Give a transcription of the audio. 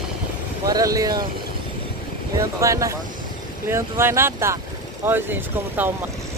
Bora, Leandro. Leandro vai nadar. Ó, gente, como tá o mar.